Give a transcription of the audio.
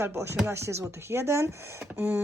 Albo 18 zł jeden.